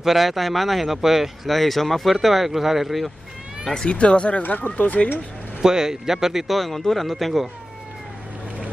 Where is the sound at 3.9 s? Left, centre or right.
Left.